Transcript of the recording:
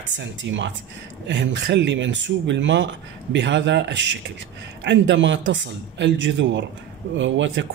سنتيمات. نخلي منسوب الماء بهذا الشكل. عندما تصل الجذور وتكون.